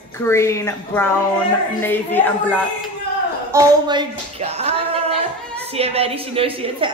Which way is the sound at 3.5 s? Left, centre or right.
Centre.